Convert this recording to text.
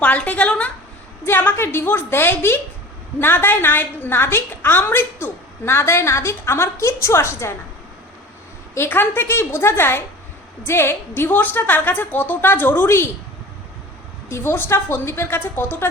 পাল্টে গেল না যে আমাকে ডিভোর্স দেয় দিক, না দেয় না দিক, আমৃত্যু না দেয় না দিক, আমার কিচ্ছু আসে যায় না। এখান থেকেই বোঝা যায় যে ডিভোর্সটা তার কাছে কতটা জরুরি, ডিভোর্সটা ফন্দীপের কাছে কতটা।